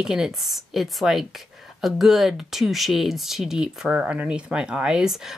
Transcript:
And it's like a good 2 shades too deep for underneath my eyes.